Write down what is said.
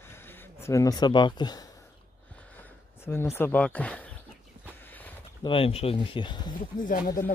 Свинособаки. Свинособаки. Давай їм, що в них є. З рук нельзя, надо на.